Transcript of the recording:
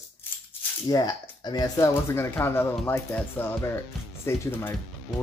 Yeah, I mean, I said I wasn't going to count another one like that, so I better stay true to my word.